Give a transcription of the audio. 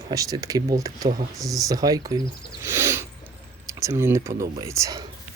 Бачите, такий болтик того з гайкою. Це мені не подобається.